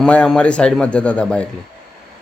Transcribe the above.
અમે અમારી સાઈડમાં જ જતા હતા બાઇક લઈ.